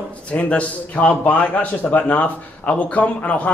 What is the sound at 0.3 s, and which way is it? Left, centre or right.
A man's voice, left.